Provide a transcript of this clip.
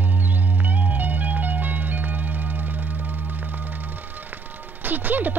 சிச்சி, அந்த